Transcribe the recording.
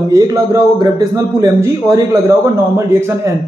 एक लग रहा होगा gravitational pull mg और एक लग रहा होगा normal reaction N।